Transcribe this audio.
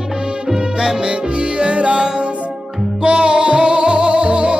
Que me quieras.